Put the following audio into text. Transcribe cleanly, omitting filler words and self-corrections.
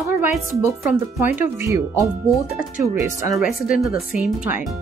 Author writes the book from the point of view of both a tourist and a resident at the same time.